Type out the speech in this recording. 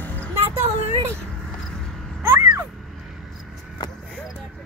मैं तो उड़।